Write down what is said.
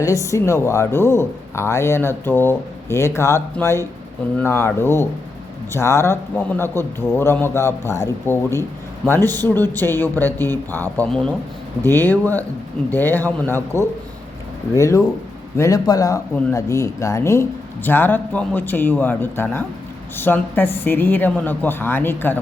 కలిసినవాడు ఆయనతో ఏకాత్మై ఉన్నాడు. జారత్వమునకు దూరముగా పారిపోవుడి. మనుష్యుడు చేయు ప్రతి పాపమును దేహమునకు వెలుపల ఉన్నది, కానీ జారత్వము చేయువాడు తన సొంత శరీరమునకు హానికరం.